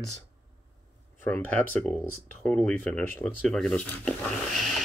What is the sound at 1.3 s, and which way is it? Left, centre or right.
Speech, centre.